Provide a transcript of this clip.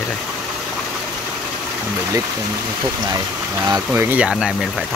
Đây. Bị lít cái khúc này, có cái giá này mình phải.